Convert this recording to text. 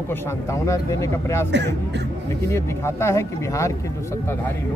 को सांत्वना देने का प्रयास करेगी, लेकिन ये दिखाता है कि बिहार के जो सत्ताधारी लोग।